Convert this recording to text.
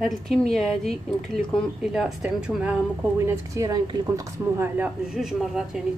هاد الكمية هذه يمكن لكم الا استعملتوا معها مكونات كثيرة يمكن لكم تقسموها على جوج مرات، يعني.